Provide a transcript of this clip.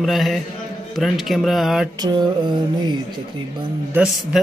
है, front camera 8 नहीं तकरीबन 10।